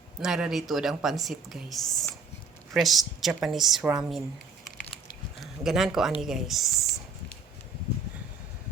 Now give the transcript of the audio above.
Nara dito ang pansit, guys. Fresh Japanese ramen. Ganahan ko ani, guys.